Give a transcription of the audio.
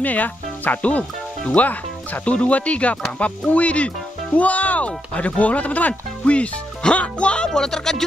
Ya. 1, 2, 1, 2, 3. Perampap. Widih. Wow, ada bola teman-teman. Wis. Hah? Wow, bola terkejut.